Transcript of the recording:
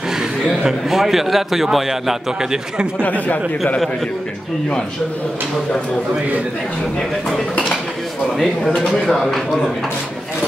Lehet, hogy jobban járnátok egyébként. Ez is elképzelhető egyébként. Így van. Ezek a.